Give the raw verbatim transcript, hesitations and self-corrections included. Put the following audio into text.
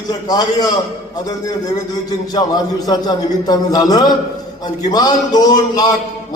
कार्य आदरणीय देवेंद्रजींच्या वाढदिवसाच्या निमित्तानं झालं आणि किमान दोन लाख.